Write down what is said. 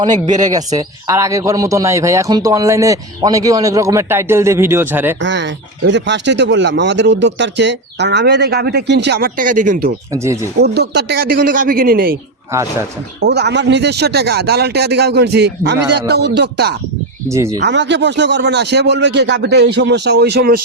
অনেক বেড়ে গেছে, আর আগেকার মতো নাই ভাই। এখন তো অনলাইনে অনেকেই অনেক রকমের টাইটেল দিয়ে ভিডিও ছাড়ে। হ্যাঁ, ওই যে ফার্স্টেই তো বললাম আমাদের উদ্যোক্তার চেয়ে, কারণ আমি এই গাভিটা কিনছি আমার টাকা দিয়ে কিন্তু, জি জি। উদ্যোক্তার টাকা দিয়ে কিন্তু গাভি কিনি নেই। আচ্ছা আচ্ছা। ও তো আমার নিজস্ব টাকা, দালাল টাকা দিয়ে গাভি কিনছি। আমি যে একটা উদ্যোক্তা, জি জি। আমাকে প্রশ্ন করবে না, সে বলবে কি গাভিটা এই সমস্যা ওই সমস্যা।